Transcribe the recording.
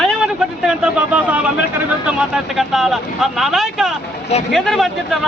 ನ್ಯಾಯವನ್ನು ಕೊಟ್ಟಿರ್ತಕ್ಕಂಥ ಬಾಬಾ ಸಾಹೇಬ್ ಅಂಬೇಡ್ಕರ್ ವಿರುದ್ಧ ಮಾತಾಡ್ತಕ್ಕಂಥ ಆ ನಾಲಾಯಕ ಕೇಂದ್ರ ಮಂತ್ರಿ.